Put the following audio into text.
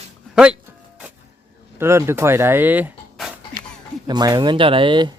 เฮ้ย เริ่มถึงข่อยได้ ทำไมเอาเงินเจ้าได้